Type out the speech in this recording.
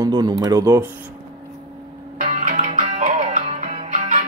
Número 2.